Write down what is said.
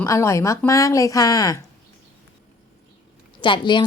อร่อยมากๆเลยค่ะ จัดเรียง